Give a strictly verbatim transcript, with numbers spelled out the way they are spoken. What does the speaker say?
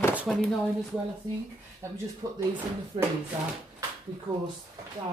twenty-nine as well, I think. Let me just put these in the freezer because they